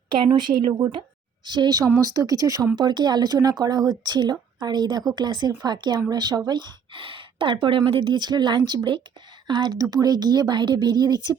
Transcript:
কেন সেই লোগোটা, সেই সমস্ত কিছু সম্পর্কে আলোচনা করা হচ্ছিল। আর এই দেখো ক্লাসের ফাঁকে আমরা সবাই। তারপরে আমাদের দিয়েছিল লাঞ্চ ব্রেক। আর দুপুরে গিয়ে বাইরে বেরিয়ে দেখছি।